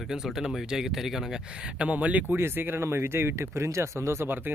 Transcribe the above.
இருக்குன்னு சொல்லிட்டு நம்ம விஜய்க்கு தெரிவிக்கணுங்க. நம்ம மல்லி கூடிய சீக்கிரம் நம்ம விஜய் விட்டு பிரிஞ்சா சந்தோஷப்படுறதுக்கு.